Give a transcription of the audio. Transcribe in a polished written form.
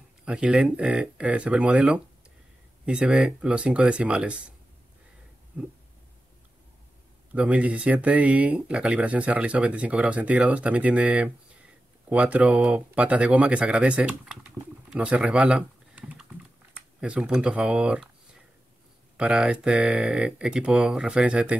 Agilent, se ve el modelo y se ve los 5 decimales. 2017 y la calibración se realizó a 25 grados centígrados. También tiene 4 patas de goma que se agradece, no se resbala. Es un punto a favor para este equipo referencia de